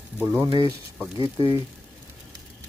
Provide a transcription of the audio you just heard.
Bolognese, spaghetti.